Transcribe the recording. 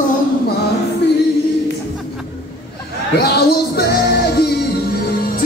On my feet. I was begging.